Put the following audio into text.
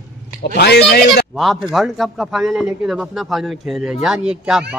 भाई नहीं, वहाँ पे वर्ल्ड कप का फाइनल है लेकिन हम अपना फाइनल खेल रहे हैं यार, ये क्या।